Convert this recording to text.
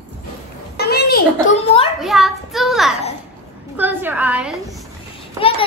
How many? Two more? We have two left. Close your eyes.